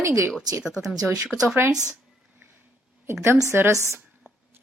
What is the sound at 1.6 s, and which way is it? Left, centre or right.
Speech, right.